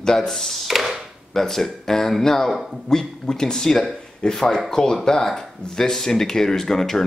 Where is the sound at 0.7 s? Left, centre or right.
Centre.